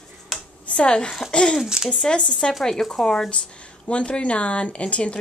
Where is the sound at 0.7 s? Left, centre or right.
Left.